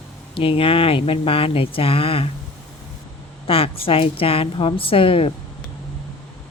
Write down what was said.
ง่ายๆบ้านๆเลยจ้า ตักใส่จานพร้อมเสิร์ฟ